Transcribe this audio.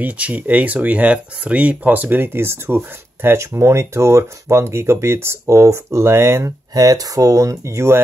VGA. So we have three possibilities to attach monitor, 1 gigabit of LAN, headphone,